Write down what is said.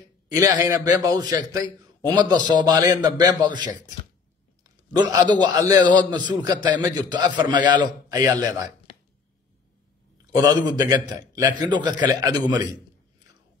Ilaahayna been baad u sheegtay, ummadda Soomaaliyeedna been baad u sheegtay. Dhul adigu aad leedahood mas-uul ka tahay ma jirto. Afar magaalo ayaad leedahay ood adigu degan tahay, laakiin dhulka kale adigu ma lihid.